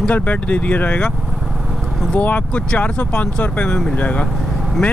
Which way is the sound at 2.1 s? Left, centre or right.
Left.